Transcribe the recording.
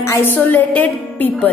Isolated people.